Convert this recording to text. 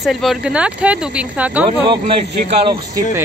Ասել որ գնաք, թե դուք ինքնակամ Ոչ ոք մեզ չի կարող ստիպել։